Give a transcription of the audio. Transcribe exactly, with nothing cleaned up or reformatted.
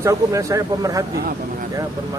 Hukum ya, saya pemerhati. Ah, pemerhati. Ya, pemerhati.